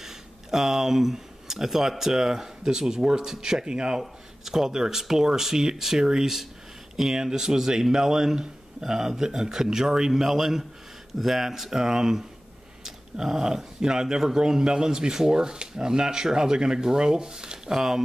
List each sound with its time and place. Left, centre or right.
0.0 s speech: centre; by 4.0 s right
4.5 s speech: centre
7.2 s speech: right